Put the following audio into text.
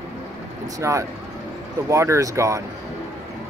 It's not, the water is gone.